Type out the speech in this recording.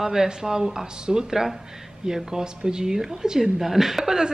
Slave slavu, a sutra je gospođi rođendan. Tako da se